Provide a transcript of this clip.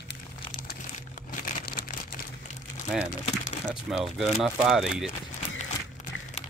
Man, that smells good enough I'd eat it.